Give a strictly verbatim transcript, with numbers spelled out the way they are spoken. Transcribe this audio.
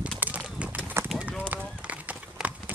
Buongiorno.